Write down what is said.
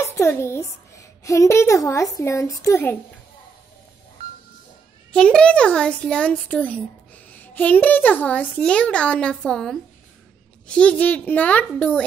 Story is Henry the Horse Learns to Help. Henry the Horse learns to help. Henry the Horse lived on a farm. He did not do